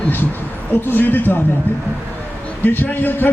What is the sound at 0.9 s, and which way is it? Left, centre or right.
Speech, left.